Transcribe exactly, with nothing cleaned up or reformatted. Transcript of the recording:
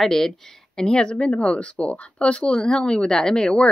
I did, and he hasn't been to public school. Public school didn't help me with that. It made it worse.